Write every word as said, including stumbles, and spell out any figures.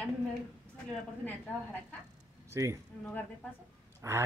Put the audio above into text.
A mí me salió la oportunidad de trabajar acá, Sí. en un hogar de paso. Ah,